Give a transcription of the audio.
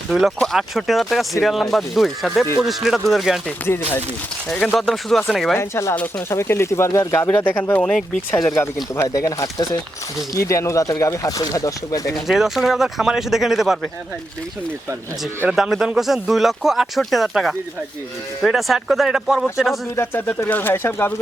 2,68,000 টাকা, serial number 2, সাথে 25 litre দুধের গ্যারান্টি। জি জি ভাই, জি। এখানে দরদাম সুযোগ আছে নাকি ভাই? ইনশাআল্লাহ আলোচনা সবাইকে নিতে পারবে। আর গাভীরা দেখেন ভাই, অনেক বিগ সাইজের গাভী কিন্তু ভাই, দেখেন হাঁটতেছে কি ড্যানো জাতের গাভী হাঁটতেছে ভাই, দর্শক ভাই দেখেন। যে দর্শক আপনার খামারে এসে দেখে নিতে পারবে। হ্যাঁ ভাই, দেখে শুনে নিতে পারবে। জি, এটা দাম নির্ধারণ করছেন 2,68,000 টাকা। জি জি ভাই, জি জি। তো এটা সাইড করে দেন, এটা পরবর্তী এটা দুই দাঁত চার দাঁতের গাভী ভাই, সব গাভী।